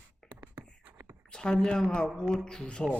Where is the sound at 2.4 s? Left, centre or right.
Centre.